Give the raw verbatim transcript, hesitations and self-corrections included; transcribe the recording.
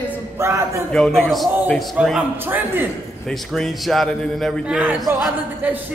Bro, I bro, Yo, niggas, the whole, they screen- bro, I'm trending. They screenshotted it and everything. Man, I, bro, I looked at that shit.